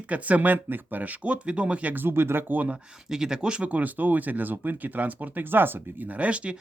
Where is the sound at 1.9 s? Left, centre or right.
Right.